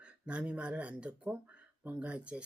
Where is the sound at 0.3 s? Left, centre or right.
Right.